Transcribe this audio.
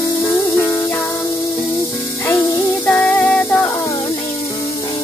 Ih tơ tơ ning.